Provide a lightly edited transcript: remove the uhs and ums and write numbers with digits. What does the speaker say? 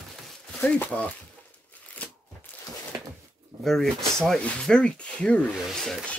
paper. Very excited, very curious actually.